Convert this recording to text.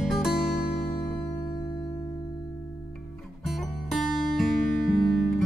(no speech)